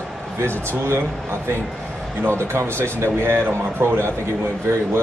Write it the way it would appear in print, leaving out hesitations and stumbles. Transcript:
Visit to them. I think, you know, the conversation that we had on my pro day, I think it went very well.